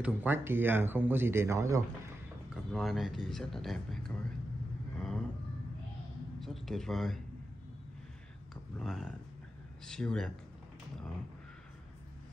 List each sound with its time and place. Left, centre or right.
0.0 s speech: centre
2.5 s speech: centre
4.9 s vehicle: centre
6.4 s speech: centre
8.7 s speech: centre